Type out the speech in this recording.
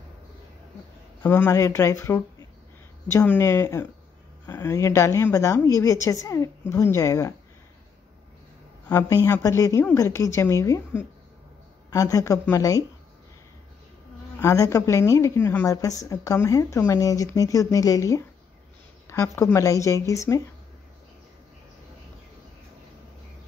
अब हमारे dry fruit जो हमने ये डाले हैं बादाम, ये भी अच्छे से भुन जाएगा। अब मैं यहाँ पर ले रही हूँ घर की जमी हुई आधा कप मलाई। आधा कप लेनी है, लेकिन हमारे पास कम है तो मैंने जितनी थी उतनी ले ली है। हाफ कप मलाई जाएगी इसमें।